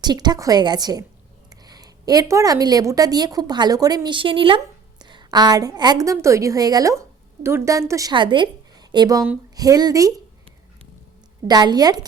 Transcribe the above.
ঠিকঠাক হয়ে গেছে। এরপর আমি লেবুটা দিয়ে খুব ভালো করে মিশিয়ে নিলাম আর একদম তৈরি হয়ে গেল দুর্দান্ত স্বাদের এবং হেলদি ডালিয়ার।